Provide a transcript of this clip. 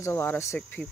There's a lot of sick people.